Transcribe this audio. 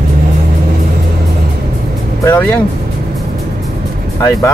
Pero bien, ahí va.